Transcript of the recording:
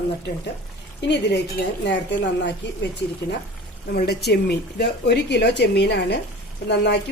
വന്നിട്ടുണ്ട്. ഇനി ഇതിലേക്ക് ഞാൻ നേരത്തെ നന്നാക്കി വെച്ചിരിക്കുന്ന നമ്മളുടെ ചെമ്മീൻ, ഇത് 1 കിലോ ചെമ്മീനാണ്. നന്നാക്കി.